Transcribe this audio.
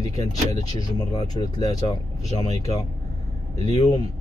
اللي كانت شعلت شي جوج مرات ولا ثلاثة في جامايكا. اليوم.